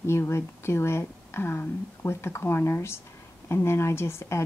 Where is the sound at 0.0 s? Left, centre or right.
Left.